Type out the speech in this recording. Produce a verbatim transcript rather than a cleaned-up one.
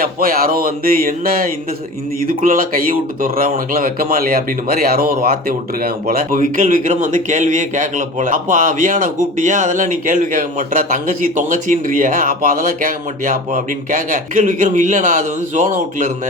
அப்போ யாரோ வந்து என்ன இந்த இந்த இதுக்குள்ளெல்லாம் கையை விட்டு தொடுற, உனக்கெல்லாம் வெக்கமா இல்லையா அப்படின்னு மாதிரி யாரோ ஒரு வார்த்தையை விட்டுருக்காங்க போல. இப்போ விக்கல் விக்ரம் வந்து கேள்வியே கேட்கல போல. அப்போ வியானா கூப்பிட்டியா, அதெல்லாம் நீ கேள்வி கேட்க மாட்டற, தங்கச்சி தொங்கச்சின்றிய, அப்போ அதெல்லாம் கேட்க மாட்டியா அப்போ அப்படின்னு கேட்க விக்கல் விக்ரம் இல்லை நான் அது வந்து ஜோன் அவுட்ல இருந்தேன்.